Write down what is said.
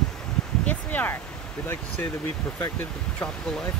Yes, we are. We'd like to say that we've perfected the tropical life.